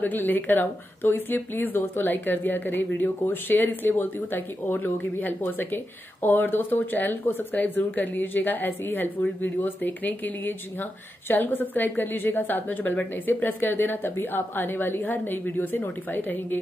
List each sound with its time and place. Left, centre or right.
0.0 s speech: left